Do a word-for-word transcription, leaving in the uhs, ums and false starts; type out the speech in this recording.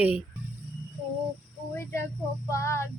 ও ওই দেখো বাঘ।